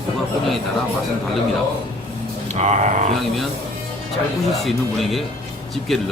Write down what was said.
누가 꾸냐에 따라 맛은 다릅니다. 기왕이면 잘 꾸실 수 있는 분에게 집게를.